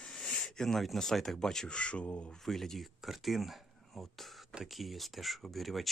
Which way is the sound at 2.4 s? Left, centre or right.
Centre.